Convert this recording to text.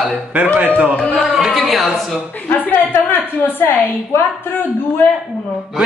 Perfetto. Perché mi alzo? Aspetta un attimo, 6, 4, 2, 1.